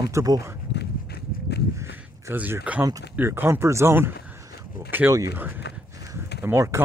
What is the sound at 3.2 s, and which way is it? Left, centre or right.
Speech, right.